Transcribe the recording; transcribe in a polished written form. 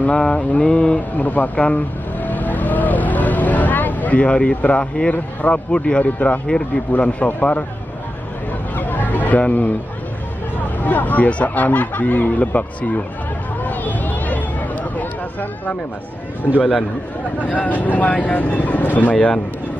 Karena ini merupakan di hari terakhir, Rabu di hari terakhir di bulan Sofar, dan kebiasaan di Lebaksiuh. Petasan rame Mas, penjualan? Ya, lumayan. Lumayan.